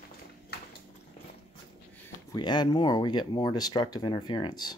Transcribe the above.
If we add more, we get more destructive interference.